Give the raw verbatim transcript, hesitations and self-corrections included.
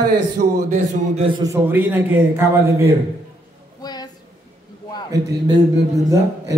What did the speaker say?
De su, de su, de su sobrina que acaba de ver. Pues, wow.